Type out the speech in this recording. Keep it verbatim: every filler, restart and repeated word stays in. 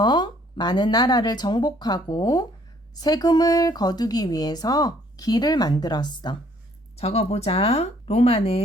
많은 나라를 정복하고 세금을 거두기 위해서 길을 만들었어. 적어보자. 로마는.